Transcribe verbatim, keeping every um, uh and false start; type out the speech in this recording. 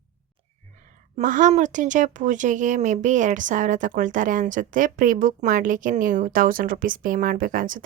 ಮಹಾಮೃತ್ಯುಂಜಯ ಪೂಜೆಗೆ may be ಎರಡು ಸಾವಿರ ತಗೊಳ್ತಾರೆ ಅನಿಸುತ್ತೆ. ಪ್ರೀ ಬುಕ್ ಮಾಡಲಿಕ್ಕೆ ನೀವು thousand rupees pay ಮಾಡಬೇಕು ಅನಿಸುತ್ತೆ.